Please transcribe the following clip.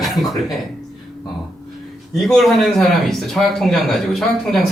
걸 해. 이걸 하는 사람이 있어. 청약통장 가지고. 청약통장.